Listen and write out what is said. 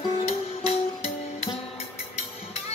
(no speech)